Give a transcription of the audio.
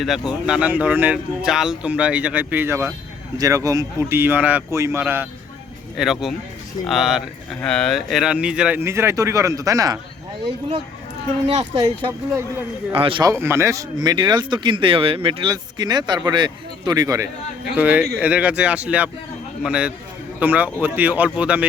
দেখো নানান ধরনের জাল তোমরা এই জায়গায় পেয়ে যাবা, যেরকম পুঁটি মারা, কই মারা এরকম। আর হ্যাঁ, এরা নিজেরাই নিজেরাই তৈরি করেন তো, তাই না? হ্যাঁ, এইগুলো কিনে নিয়ে আসতে হয়, এই সবগুলো এইগুলো নিজে। হ্যাঁ, সব মানে মেটেরিয়ালস তো কিনতেই হবে, মেটেরিয়ালস কিনে তারপরে তৈরি করে। তো এদের কাছে আসলে মানে তোমরা অতি অল্প দামে।